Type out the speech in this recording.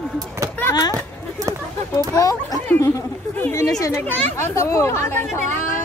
Ha? Popo? Hindi na siya nag... Oh.